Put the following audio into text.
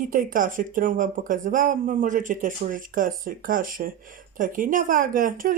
I tej kaszy, którą Wam pokazywałam, możecie też użyć kaszy takiej na wagę, czyli